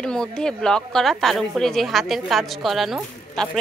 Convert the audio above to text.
মধ্যে ব্লক করা, তার উপরে যে হাতের কাজ করানো, তারপরে।